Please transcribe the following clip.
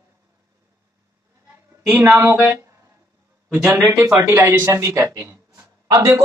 तीन नाम हो गए, तो जनरेटिव फर्टिलाइजेशन भी कहते हैं। अब देखो।